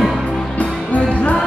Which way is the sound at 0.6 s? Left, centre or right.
Left.